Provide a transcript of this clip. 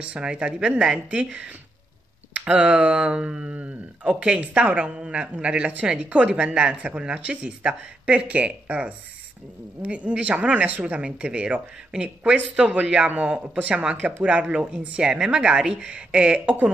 Personalità dipendenti, o che instaura una relazione di codipendenza con il narcisista, perché diciamo non è assolutamente vero. Quindi questo possiamo anche appurarlo insieme, magari o con